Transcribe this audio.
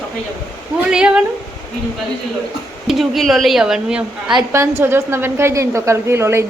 હું લઈ આવવાનું? બીજું કિલો લઈ આવવાનું એમ. આજ 500 જોશના બેન ખાઈ જાય ને તો કાલ કિલો લઈ.